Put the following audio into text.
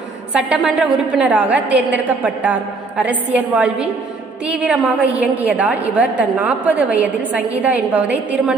சட்டமன்ற உறுப்பினராக தேர்ந்தெடுக்கப்பட்டார். அரசியல் வாழ்வில் தீவிரமாக இயங்கியதால் இவர் தன் 40 வயதில் சங்கீதா என்பவரை திருமணம்.